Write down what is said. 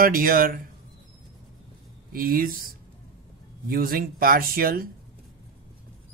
Here is using partial.